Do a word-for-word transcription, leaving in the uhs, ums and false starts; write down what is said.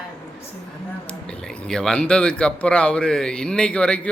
இல்லை, இங்கே வந்ததுக்கப்புறம் அவர் இன்னைக்கு வரைக்கும்.